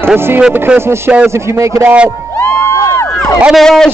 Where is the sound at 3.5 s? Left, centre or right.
Centre.